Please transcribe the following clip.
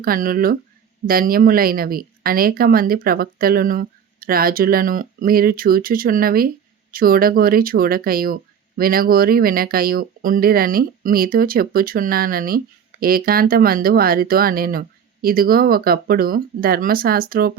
కన్నులు ధన్యములైనవి. అనేకమంది ప్రవక్తలును రాజులును మీరు చూచుచున్నవి చూడగోరి చూడకయు, వినగోరి వినకయు ఉండిరని మీతో చెప్పుచున్నానని ఏకాంతమందు వారితో అనెను. ఇదిగో, ఒకప్పుడు ధర్మశాస్త్రోపదేశకులును.